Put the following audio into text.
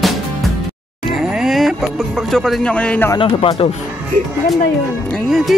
Eh, pagpagsuka ninyo ngayon ng ano, sapatos. Maganda yun. Ayan.